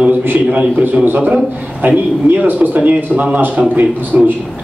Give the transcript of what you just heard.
Возмещение ранее произведенных затрат, они не распространяются на наш конкретный случай.